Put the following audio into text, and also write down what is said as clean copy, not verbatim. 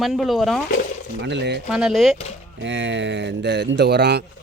மண்புழு உரம், மணல், மணல், இந்த உரம்.